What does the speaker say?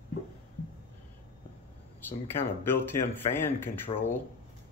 Some kind of built-in fan control.